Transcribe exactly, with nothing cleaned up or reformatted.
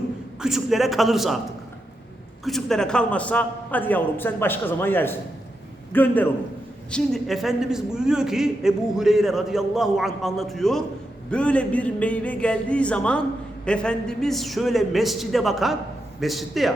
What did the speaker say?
Küçüklere kalırsa artık. Küçüklere kalmazsa hadi yavrum sen başka zaman yersin. Gönder onu. Şimdi Efendimiz buyuruyor ki Ebu Hüreyre radıyallahu anh anlatıyor. Böyle bir meyve geldiği zaman Efendimiz şöyle mescide bakar. Mescitte ya.